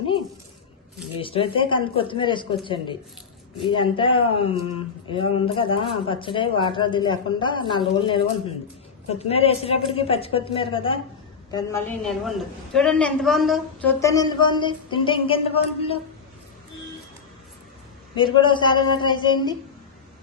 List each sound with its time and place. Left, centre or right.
1.1 s a woman's voice: centre
18.1 s a woman's voice: centre